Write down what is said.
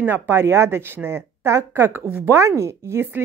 Порядочная, так как в бане, если